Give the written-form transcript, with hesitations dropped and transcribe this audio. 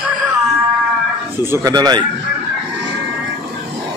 Susu kedelai.